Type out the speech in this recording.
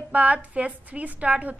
बाद phase 3 start होता।